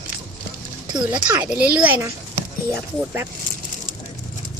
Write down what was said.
ถือแล้วถ่ายไปเรื่อยๆนะเดี๋ยวพูดแป๊บ